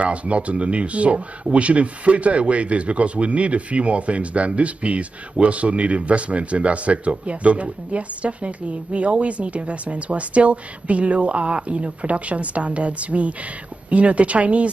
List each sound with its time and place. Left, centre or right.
0.0 s speech: right